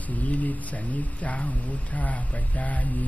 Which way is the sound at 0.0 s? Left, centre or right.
Left.